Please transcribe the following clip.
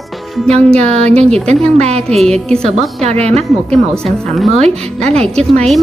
Nhân dịp đến tháng 3 thì King Sport cho ra mắt một cái mẫu sản phẩm mới, đó là chiếc máy.